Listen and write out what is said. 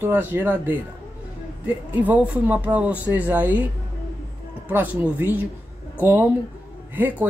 Geladeira. E vou filmar para vocês aí no próximo vídeo como recolher.